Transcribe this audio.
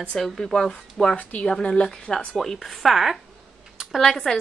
So it would be worth you having a look if that's what you prefer. But like I said,